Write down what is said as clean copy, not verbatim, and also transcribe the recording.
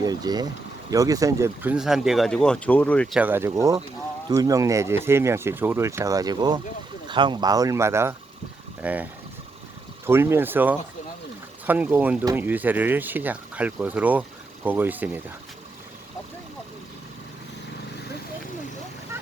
이제 여기서 이제 분산돼 가지고 조를 짜 가지고 2명 내지 3명씩 조를 짜 가지고 각 마을마다 돌면서 선거운동 유세를 시작할 것으로 보고 있습니다.